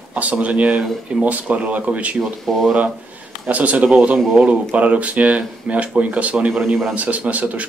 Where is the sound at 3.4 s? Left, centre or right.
Right.